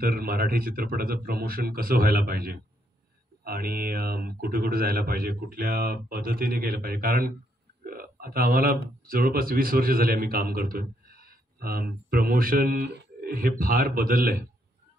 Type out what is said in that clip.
तर मराठी चित्रपटाचं प्रमोशन कसं व्हायला पाहिजे आणि कुठे कुठे जायला पाहिजे, कुठल्या पद्धतीने केलं पाहिजे. कारण आता आम्हाला जवळपास 20 वर्ष झाले आम्ही काम करतोय. प्रमोशन हे फार बदललं आहे.